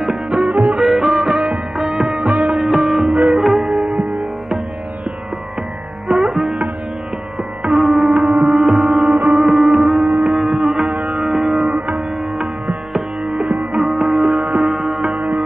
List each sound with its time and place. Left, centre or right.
0.0 s music: centre
0.5 s music: right
0.7 s music: centre
2.0 s music: centre
2.6 s music: centre
3.1 s music: right
3.3 s sitar: centre
6.0 s music: centre
7.7 s music: centre
14.6 s sitar: centre
15.1 s music: right